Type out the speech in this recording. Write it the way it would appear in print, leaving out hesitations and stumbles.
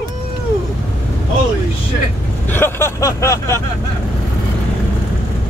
Holy shit!